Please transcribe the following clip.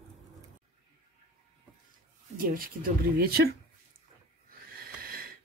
Девочки, добрый вечер.